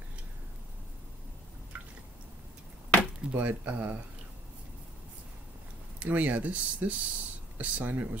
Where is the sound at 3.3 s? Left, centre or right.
Right.